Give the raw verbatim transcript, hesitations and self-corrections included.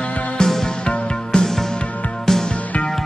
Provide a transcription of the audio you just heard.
(no speech)